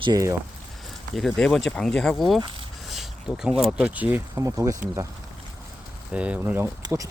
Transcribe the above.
예, 그래서 네 번째 방제하고 또 경관 어떨지 한번 보겠습니다. 네, 오늘 고추.